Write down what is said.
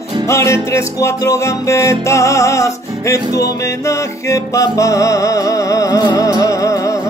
Haré 3, 4 gambetas en tu homenaje, papá.